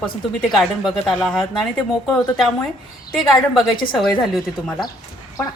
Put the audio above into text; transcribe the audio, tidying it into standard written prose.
पासून तुम्ही ते गार्डन बघत आला आहात आणि ते मोकळं होतं, त्यामुळे ते गार्डन बघायची सवय झाली होती तुम्हाला. पण.